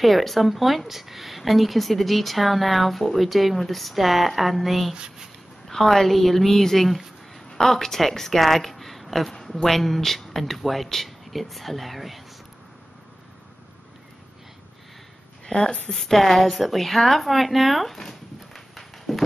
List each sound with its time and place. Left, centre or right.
0.0 s speech: centre
4.9 s speech: centre
5.7 s a woman's voice: centre
15.4 s a woman's voice: centre